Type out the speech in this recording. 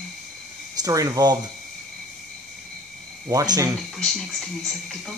The story involved watching Push next to me so we could both.